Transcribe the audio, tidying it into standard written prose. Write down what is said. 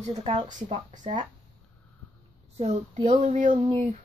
To the Galaxy box set. So the only real new